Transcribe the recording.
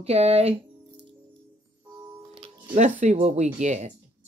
Okay? Let's see what we get.